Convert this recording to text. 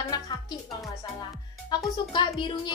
Warna kaki kalau nggak salah. Aku suka birunya.